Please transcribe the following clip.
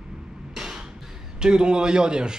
这个动作的要点。